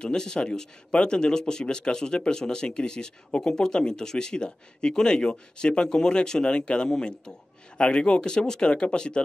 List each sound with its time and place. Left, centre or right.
0.0 s speech: centre